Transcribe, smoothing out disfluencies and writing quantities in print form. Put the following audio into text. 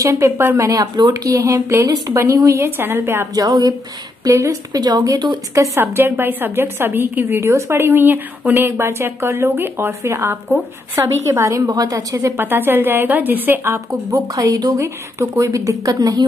Question paper मैंने upload किए हैं, प्लेलिस्ट बनी हुई है चैनल पे, आप जाओगे प्लेलिस्ट पे जाओगे तो इसका subject by subject सभी की वीडियोस पड़ी हुई हैं, उन्हें एक बार चेक कर लोगे और फिर आपको सभी के बारे में बहुत अच्छे से पता चल जाएगा, जिससे आपको बुक खरीदोगे तो कोई भी दिक्कत नहीं।